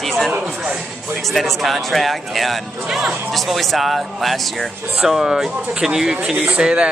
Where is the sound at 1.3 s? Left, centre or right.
Centre.